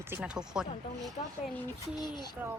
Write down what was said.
ริงๆนะทุกคน ส่วนตรงนี้ก็เป็นที่กรอง